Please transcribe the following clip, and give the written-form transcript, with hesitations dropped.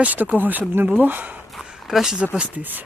Краще такого, щоб не було, краще запастись.